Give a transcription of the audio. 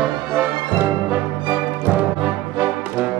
(no speech)